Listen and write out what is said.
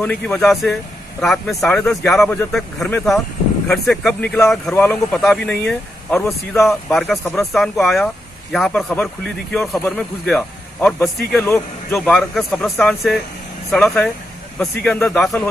होने की वजह से रात में 10:30-11 बजे तक घर में था। घर से कब निकला घर वालों को पता भी नहीं है और वो सीधा बारकस कब्रिस्तान को आया। यहाँ पर खबर खुली दिखी और खबर में घुस गया। और बस्ती के लोग जो बारकस कब्रिस्तान से सड़क है बस्ती के अंदर दाखिल हो।